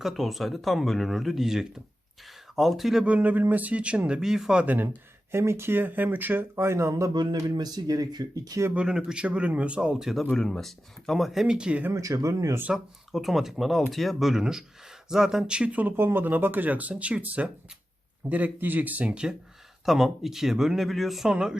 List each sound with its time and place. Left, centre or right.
0.0 s speech: centre
3.1 s speech: centre
4.6 s speech: right
5.3 s speech: right
6.6 s speech: right
7.1 s speech: right
8.7 s speech: centre
10.3 s speech: centre
11.9 s speech: right
12.7 s speech: centre
16.0 s speech: right; by 21.6 s centre